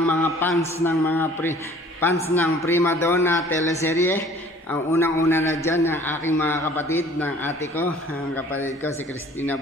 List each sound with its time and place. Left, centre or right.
0.0 s a man's voice: centre